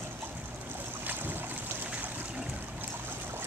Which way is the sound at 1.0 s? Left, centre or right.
Right.